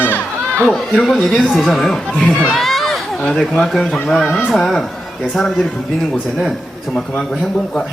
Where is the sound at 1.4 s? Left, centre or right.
Centre.